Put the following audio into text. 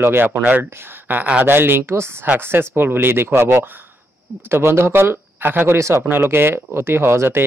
লগে আপোনাৰ আধাৰ লিংকটো ছাকচেছফুল বুলি দেখুৱাব। তো বন্ধুসকল, আশা কৰিছোঁ আপোনালোকে অতি সহজতে।